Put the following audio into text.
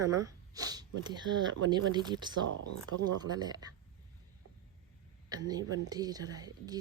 เนาะ วันที่ 5วันนี้วันที่ 22ก็งอกแล้วแหละ อันนี้วันที่เท่าไหร่